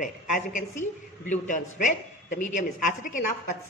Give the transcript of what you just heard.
As you can see, blue turns red. The medium is acidic enough, but